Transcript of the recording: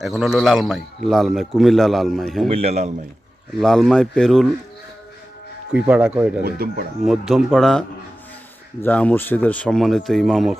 এখন হলো লালমাই। লালমাই, কুমিল্লা লালমাই। হ্যাঁ, কুমিল্লা লালমাই। লালমাই পেরুল কুইপাড়া কয় এটা? মধ্যমপাড়া। মধ্যমপাড়া যা মসজিদের সম্মানিত ইমাম ও।